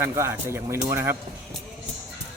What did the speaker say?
ท่านก็อาจจะยังไม่รู้นะครับ